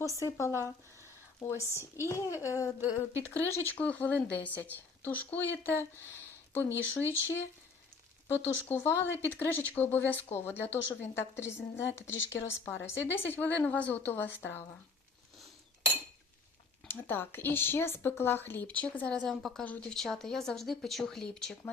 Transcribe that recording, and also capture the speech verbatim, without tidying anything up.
Посипала. Ось, і е, під кришечкою хвилин десять. Тушкуєте, помішуючи, потушкували під кришечкою обов'язково, для того, щоб він так, знаєте, трішки розпарився. І десять хвилин у вас готова страва. Так, і ще спекла хлібчик. Зараз я вам покажу, дівчата. Я завжди печу хлібчик.